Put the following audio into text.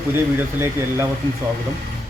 പുതിയ വീഡിയോസിലേക്ക് എല്ലാവർക്കും സ്വാഗതം.